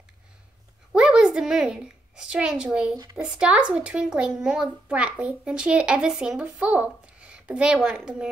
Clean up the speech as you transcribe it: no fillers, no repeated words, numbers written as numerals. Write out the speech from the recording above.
Where was the moon? Strangely, the stars were twinkling more brightly than she had ever seen before, but they weren't the moon.